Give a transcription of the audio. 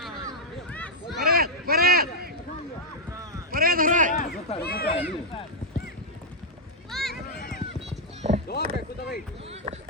Вперед, вперед! Вперед грай! Розвертай, розвертай, ліву. Добре, кутовий.